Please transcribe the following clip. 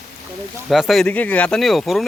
রাস্তা এদিকে গাতা নিও।